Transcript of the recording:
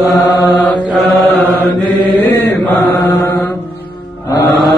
קדימה.